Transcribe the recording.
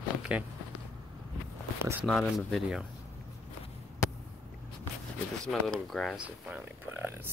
Okay. Let's not end the video. Okay, this is my little grass. It finally put out its